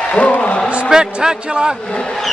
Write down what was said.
Spectacular.